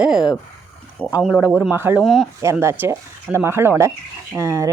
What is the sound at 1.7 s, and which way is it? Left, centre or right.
Speech, right.